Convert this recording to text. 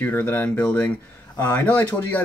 Computer that I'm building. I know I told you guys